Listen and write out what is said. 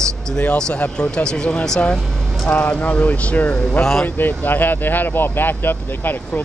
Do they also have protesters on that side? I'm not really sure. At one point they had them all backed up and they kind of curled.